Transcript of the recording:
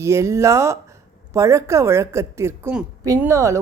எல்லா பழக்க வழக்கத்திற்கும் பின்னாலும்.